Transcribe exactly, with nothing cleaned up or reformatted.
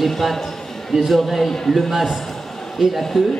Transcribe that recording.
Les pattes, les oreilles, le masque et la queue.